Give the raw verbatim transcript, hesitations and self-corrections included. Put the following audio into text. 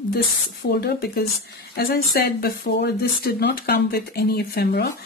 this folder because, as I said before, this did not come with any ephemera.